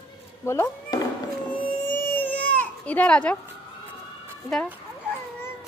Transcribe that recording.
बोलो, इधर आ जाओ, इधर।